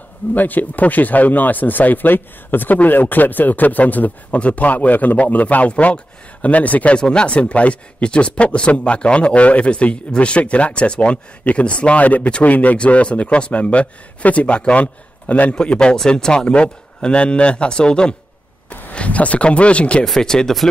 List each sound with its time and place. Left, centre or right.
0.3 s a man's voice: left
7.0 s speech: left
7.3 s a man's voice: left
12.7 s a man's voice: left
15.5 s speech: left
18.9 s a man's voice: left
20.2 s speech: centre